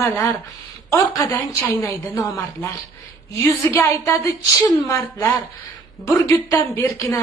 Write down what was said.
Orqadan chaynaydi nomardlar, yuziga aytadi chin mardlar, burgutdan berkinar.